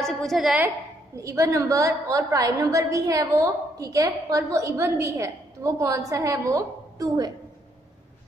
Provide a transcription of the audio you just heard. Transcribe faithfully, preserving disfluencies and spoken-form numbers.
आपसे पूछा जाए इवन नंबर और प्राइम नंबर भी है वो, ठीक है, और वो इवन भी है, तो वो कौन सा है? वो टू है।